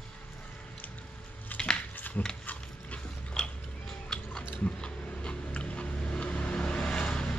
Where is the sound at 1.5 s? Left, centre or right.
Left.